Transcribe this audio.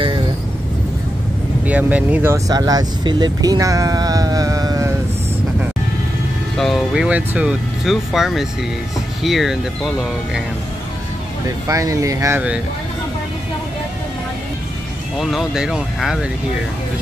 Bienvenidos a las Filipinas. So we went to two pharmacies here in Dipolog and they finally have it. Oh no, they don't have it here.